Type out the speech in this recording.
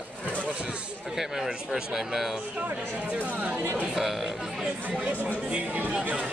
What's his? I can't remember his first name now.